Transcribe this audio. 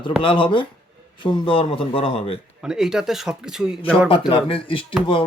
লাল হবে, সুন্দর মতন গরম হবে। মানে এইটাতে সবকিছুই ব্যবহার করতে পারবেন। আপনি স্টিল।